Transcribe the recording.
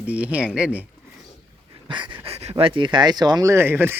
ดีแฮงเด้นี่ ว่าสิขายสองเลย